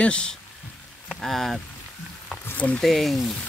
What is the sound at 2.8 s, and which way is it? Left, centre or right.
Speech, centre.